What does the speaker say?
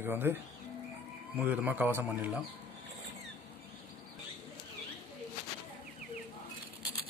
வந்து முழுவதுமாக கவசம் பண்ணிடலாம்.